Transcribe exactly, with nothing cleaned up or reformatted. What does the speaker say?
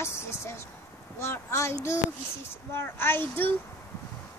This is what I do. This is what I do.